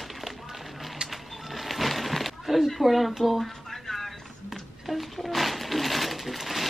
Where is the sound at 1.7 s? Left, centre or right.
Centre.